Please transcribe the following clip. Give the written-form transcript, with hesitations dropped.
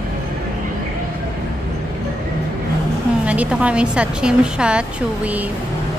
Nandito kami sa Tsim Sha Tsui.